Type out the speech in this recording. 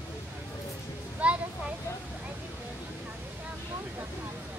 Weil das heißt, dass es eine mexikanische Rosa.